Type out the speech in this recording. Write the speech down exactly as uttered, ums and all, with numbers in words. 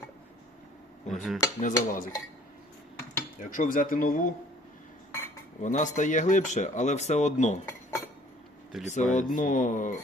Ось, не залазить. Якщо взяти нову, вона стає глибше, але все одно. Все одно.